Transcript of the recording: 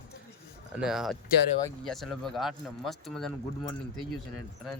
અને અત્યારે વાગી ગયા છે લગભગ 8 ને મસ્ત મજાનું ગુડ મોર્નિંગ થઈ ગયું છે ને ટ્રેન.